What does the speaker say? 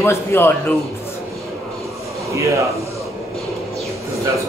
Must be all noobs. Yeah. Because that's